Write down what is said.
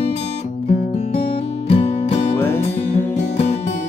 When